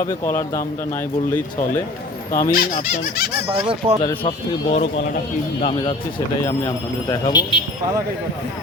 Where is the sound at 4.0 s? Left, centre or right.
Left.